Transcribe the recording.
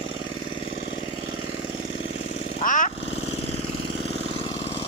Ah?